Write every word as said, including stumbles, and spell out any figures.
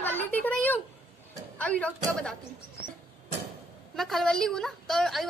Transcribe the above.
खलबल्ली दिख रही हूँ, अभी डॉक्टर बताती हूँ। मैं खलबल्ली हूँ ना, तो अभी।